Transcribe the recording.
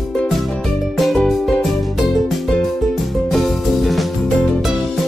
(no speech)